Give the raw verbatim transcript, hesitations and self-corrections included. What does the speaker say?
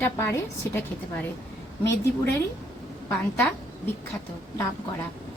পারে সেটা খেতে পারে। মেদিনীপুরেরই পান্তা বিখ্যাত, নাম করা।